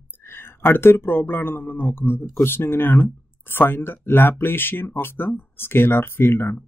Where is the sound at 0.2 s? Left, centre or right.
Left.